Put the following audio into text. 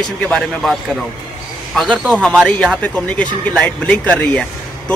के बारे में बात कर रहा हूँ। अगर तो हमारे यहाँ पे कम्युनिकेशन की लाइट ब्लिंक कर रही है।